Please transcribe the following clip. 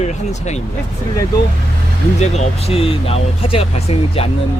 하는 차량입니다. 테스트를 해도 문제가 없이 나온 화재가 발생하지 않는.